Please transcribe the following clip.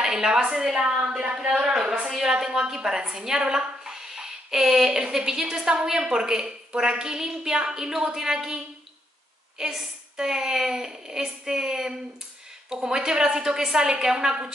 En la base de la aspiradora, lo que pasa es que yo la tengo aquí para enseñárosla. El cepillito está muy bien porque por aquí limpia y luego tiene aquí pues como este bracito que sale, que es una cuchilla.